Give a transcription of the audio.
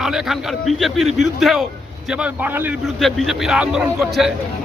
তাহলে এখানকার বিজেপির বিরুদ্ধেও যেভাবে বাঙালির বিরুদ্ধে বিজেপির আন্দোলন করছে।